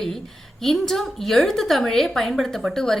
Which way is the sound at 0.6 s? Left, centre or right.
Centre.